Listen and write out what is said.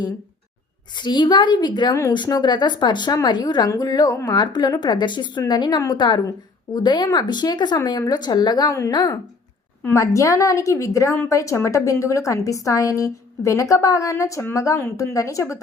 శ్రీవారి విగ్రహం ఉష్ణోగ్రత, స్పర్శ మరియు రంగుల్లో మార్పులను ప్రదర్శిస్తుందని నమ్ముతారు. ఉదయం అభిషేక సమయంలో చల్లగా ఉన్న మధ్యాహ్నానికి విగ్రహంపై చెమట బిందువులు కనిపిస్తాయని, వెనక భాగాన చెమ్మగా ఉంటుందని చెబుతారు.